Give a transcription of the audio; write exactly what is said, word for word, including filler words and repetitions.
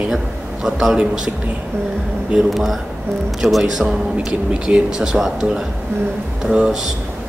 Kayaknya total di musik nih, Hmm. di rumah Hmm. coba iseng bikin-bikin sesuatu lah. Hmm. Terus.